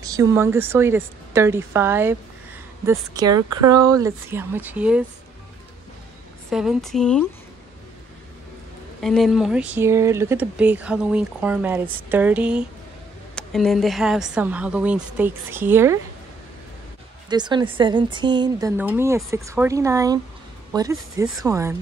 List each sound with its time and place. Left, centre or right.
0.0 s speech: centre
3.3 s speech: right
3.7 s speech: centre
6.5 s speech: centre
9.0 s speech: centre
17.3 s speech: centre